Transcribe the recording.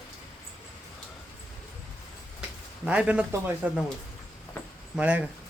ನಾಯಿ ಬೆನ್ನತ್ತವ ಸದ್ ನಮಗೆ ಮಳ್ಯಾಗ.